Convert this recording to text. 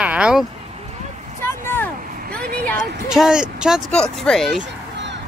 Chad's got 3.